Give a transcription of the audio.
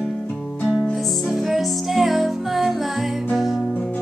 This is the first day of my life.